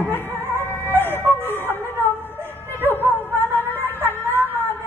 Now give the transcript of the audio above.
องค์หญิงขวัญแม่นมได้ถูกพงฟ้านั้นเรียกแต่งหน้ามา